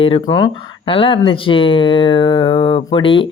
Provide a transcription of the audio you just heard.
இருக்கும். நல்லா இருந்துச்சு பொடி.